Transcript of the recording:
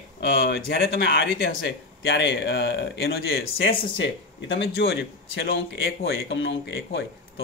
જ્યારે તમે આ રીતે હશે ત્યારે એનો જે શેષ છે એ તમે જુઓ છો, છેલ્લો અંક 1 હોય, એકમનો અંક 1 હોય તો.